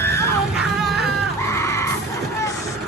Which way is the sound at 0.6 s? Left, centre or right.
Centre.